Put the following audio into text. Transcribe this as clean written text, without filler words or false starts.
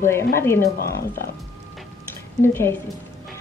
But I'm about to get a new phone, so new cases.